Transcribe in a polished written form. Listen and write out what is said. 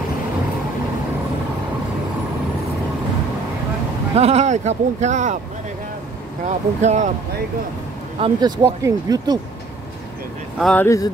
Hi, ขอบคุณครับ ขอบคุณครับ I'm just walking YouTube. This is.